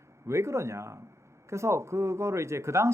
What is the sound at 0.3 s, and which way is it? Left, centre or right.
Speech, right.